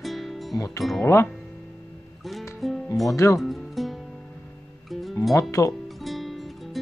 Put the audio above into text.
Motorola, model Moto.